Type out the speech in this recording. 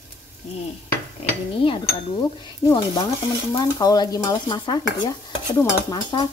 Nih, kayak gini, aduk-aduk. Ini wangi banget teman-teman. Kalau lagi males masak gitu ya, aduh males masak.